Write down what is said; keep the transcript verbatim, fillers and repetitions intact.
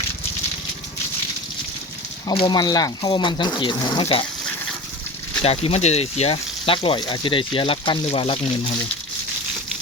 เฮาบ่มันล้างเฮาบ่มันสังเกตนะครับมันก็ จากที่มันจะได้เสียหลักร้อยอาจจะได้เสียหลักพันหรือว่าหลักหมื่นนะครับผม